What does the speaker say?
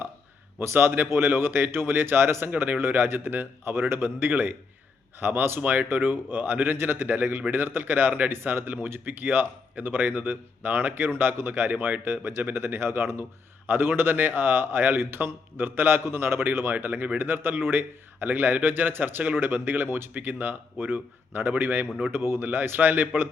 മൊസാദിനെ പോലെ ലോകത്തെ ഏറ്റവും വലിയ ചാരസംഘടനയുള്ള ഒരു രാജ്യത്തിന് അവരുടെ ബന്ദികളെ ഹമാസുമായിട്ടൊരു അനുരഞ്ജനത്തിന്റെ അല്ലെങ്കിൽ വെടിനിർത്തൽ കരാറിന്റെ അടിസ്ഥാനത്തിൽ മോചിപ്പിക്കുക എന്ന് പറയുന്നത് നാണക്കേടുണ്ടാക്കുന്ന കാര്യമായിട്ട് ബെഞ്ചമിൻ നെതന്യാഹു കാണുന്നു. അതുകൊണ്ട് തന്നെ അയാൾ യുദ്ധം നിർത്തലാക്കുന്ന നടപടികളുമായിട്ട് അല്ലെങ്കിൽ വെടിനിർത്തലിലൂടെ അല്ലെങ്കിൽ അനുരഞ്ജന ചർച്ചകളിലൂടെ ബന്ദികളെ മോചിപ്പിക്കുന്ന ഒരു നടപടിയുമായി മുന്നോട്ട് പോകുന്നില്ല. ഇസ്രായേലിന്റെ.